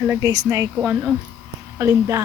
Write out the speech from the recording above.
Hala guys, na ikuan oh. Alinda.